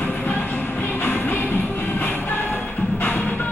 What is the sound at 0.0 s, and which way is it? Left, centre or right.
Music, left.